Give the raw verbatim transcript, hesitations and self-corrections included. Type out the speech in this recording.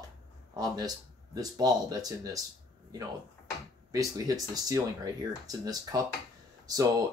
On this, this ball that's in this, you know, basically hits the ceiling right here. It's in this cup. So.